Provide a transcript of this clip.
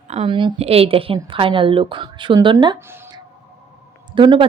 এই দেখেন final look, সুন্দর না? ধন্যবাদ।